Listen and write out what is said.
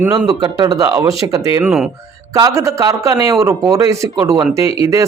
ಇನ್ನೊಂದು ಕಟ್ಟಡದ ಅವಶ್ಯಕತೆಯನ್ನು ಕಾಗದ ಕಾರ್ಖಾನೆಯವರು ಪೂರೈಸಿಕೊಡುವಂತೆ ಇದೇ.